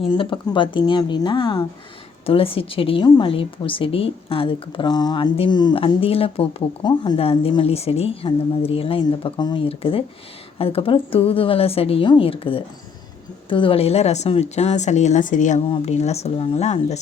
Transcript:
இந்த பக்கம் பார்த்திங்க அப்படின்னா துளசி செடியும் மல்லிகைப்பூ செடி, அதுக்கப்புறம் அந்தியில் பூ பூக்கும் அந்த அந்திமல்லி செடி, அந்த மாதிரியெல்லாம் இந்த பக்கமும் இருக்குது. அதுக்கப்புறம் தூதுவளை செடியும் இருக்குது. தூதுவளையில் ரசம் வச்சா சளியெல்லாம் சரியாகும் அப்படின்லாம் சொல்லுவாங்கள்ல, அந்த.